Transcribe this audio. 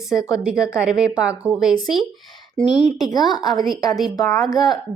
కొద్దిగా కరివేపాకు వేసి నీట్గా అది బాగా.